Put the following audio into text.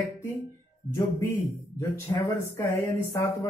व्यक्ति जो बी जो 6 वर्ष का है यानी 7 वर्ष।